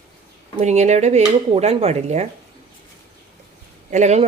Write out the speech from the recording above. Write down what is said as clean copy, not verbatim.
മുരിങ്ങയിലയുടെ wave കൂടാൻ പാടില്ല. ഇലകൾ.